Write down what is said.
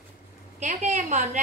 Kéo cái mền ra.